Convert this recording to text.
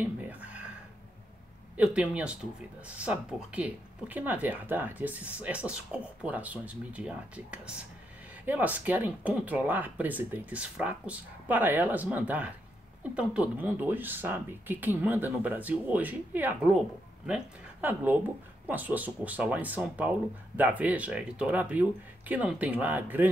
Temer? Eu tenho minhas dúvidas. Sabe por quê? Porque, na verdade, essas corporações midiáticas, elas querem controlar presidentes fracos para elas mandarem. Então todo mundo hoje sabe que quem manda no Brasil hoje é a Globo, né? A Globo, com a sua sucursal lá em São Paulo, da Veja, Editora Abril, que não tem lá